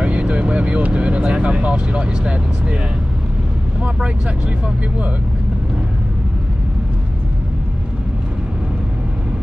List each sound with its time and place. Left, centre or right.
0.0 s speech: right